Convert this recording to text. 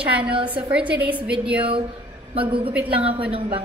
Channel. So for today's video, magugupit lang ako ng bangs.